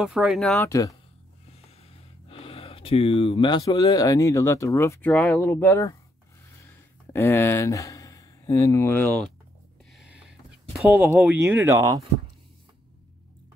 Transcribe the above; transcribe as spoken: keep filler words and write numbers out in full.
Right now to to mess with it. I need to let the roof dry a little better, and then we'll pull the whole unit off.